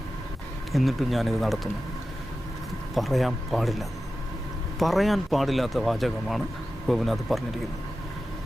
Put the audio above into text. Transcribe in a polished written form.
എന്നിട്ടും ഞാനിത് നടത്തുന്നു. പറയാൻ പാടില്ല, പറയാൻ പാടില്ലാത്ത വാചകമാണ് ഗോപിനാഥ് പറഞ്ഞിരിക്കുന്നത്.